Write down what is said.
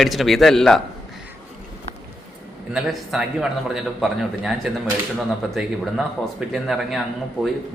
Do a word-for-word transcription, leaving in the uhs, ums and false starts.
മേടിച്ചിട്ട് പോയി. ഇതല്ല, ഇന്നലെ സ്നാഗി വേണമെന്ന് പറഞ്ഞിട്ട് പറഞ്ഞു വിട്ടു. ഞാൻ ചെന്ന് മേടിച്ചോണ്ട് വന്നപ്പോഴത്തേക്ക് ഇവിടുന്ന് ഹോസ്പിറ്റലിൽ നിന്ന് ഇറങ്ങി അങ്ങ് പോയി.